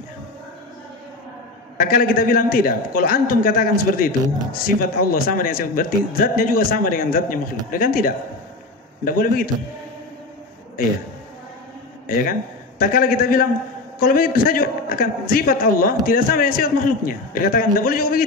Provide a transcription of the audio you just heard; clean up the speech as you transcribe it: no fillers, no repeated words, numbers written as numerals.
Tatkala kita bilang tidak, kalau antum katakan seperti itu, sifat Allah sama dengan sifat, berarti zatnya juga sama dengan zatnya makhluk. Ya kan tidak? Tidak boleh begitu. Iya. Iya kan? Tatkala kita bilang, kalau begitu saja akan sifat Allah tidak sama dengan sifat makhluknya. Dia katakan tidak boleh juga begitu.